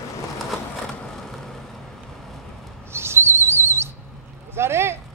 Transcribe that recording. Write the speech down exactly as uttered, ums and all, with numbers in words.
Is that it?